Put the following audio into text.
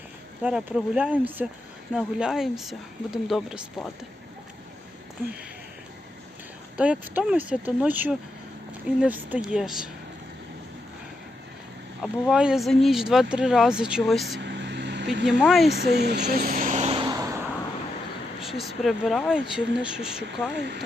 Зараз прогуляємося, нагуляємося, будемо добре спати. То як втомишся, то ночі і не встаєш. А буває, за ніч два-три рази чогось піднімаєшся і щось прибираю, чи вони щось шукають.